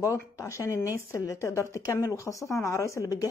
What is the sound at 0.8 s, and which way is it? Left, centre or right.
A woman's voice, left.